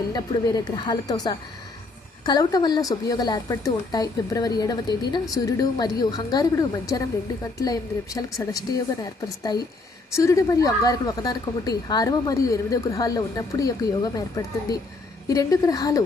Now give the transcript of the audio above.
వెళ్ళినప్పుడు వేరే గ్రహాలతో కలవటం వల్ల శుభయోగాలు ఏర్పడుతూ ఉంటాయి. ఫిబ్రవరి 7వ తేదీన సూర్యుడు మరియు అంగారకుడు మధ్యాహ్నం 2:08 షడష్టి యోగాన్ని ఏర్పరుస్తాయి. సూర్యుడు మరియు అంగారకుడు ఒకదానికొకటి 6వ మరియు 8వ గృహాల్లో ఉన్నప్పుడు ఈ యొక్క యోగం ఏర్పడుతుంది. ఈ రెండు గ్రహాలు